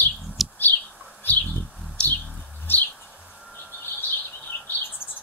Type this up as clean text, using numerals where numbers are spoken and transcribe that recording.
(no speech)